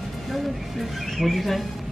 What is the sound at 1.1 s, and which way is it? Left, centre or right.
Speech, centre.